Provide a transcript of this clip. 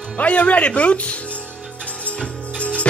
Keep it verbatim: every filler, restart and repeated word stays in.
Are you ready, Boots?